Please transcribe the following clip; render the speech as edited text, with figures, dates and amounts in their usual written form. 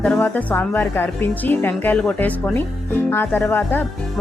తర్వాత స్వామివారికి అర్పించి టెంకాయలు కొట్టేసుకొని ఆ తర్వాత.